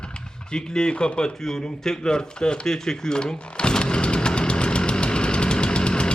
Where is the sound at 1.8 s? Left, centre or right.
Left.